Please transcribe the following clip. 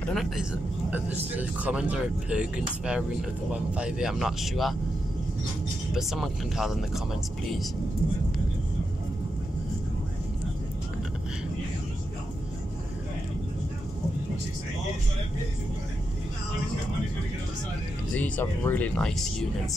I don't know if this is a Cummins or a Perkins variant of the 158, I'm not sure. But someone can tell in the comments, please. These are really nice units.